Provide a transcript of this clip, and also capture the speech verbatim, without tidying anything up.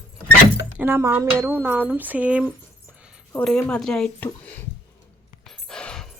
ஏன்னா மாமியாரும் நானும் சேம் ஒரே மாதிரி ஆயிட்டோம்.